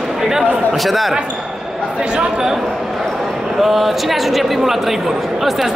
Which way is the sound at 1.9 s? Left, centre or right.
Right.